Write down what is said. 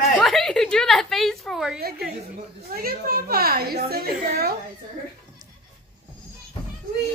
What are you doing that face for? Look at Papa, you silly girl.